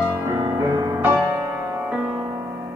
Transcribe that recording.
(no speech)